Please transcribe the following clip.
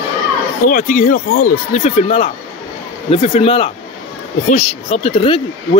اوعى تيجي هنا خالص، لف في الملعب، لف في الملعب وخش خبطه الرجل.